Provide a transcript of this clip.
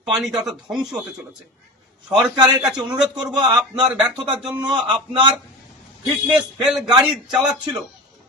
পানিতে অর্থাৎ ধ্বংস হতে চলেছে। সরকারের কাছে অনুরোধ করব, আপনার ব্যর্থতার জন্য আপনার ফিটনেস ফেল গাড়ি চালাচ্ছিল।